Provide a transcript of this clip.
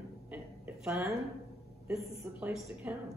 Fun, this is the place to come.